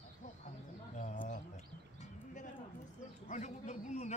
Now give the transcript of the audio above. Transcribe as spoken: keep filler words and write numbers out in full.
야. 내가 더 부었어요. 아니, 내가, 내가 묻는데.